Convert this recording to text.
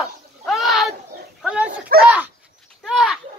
اقعد خلاص افتح. افتح.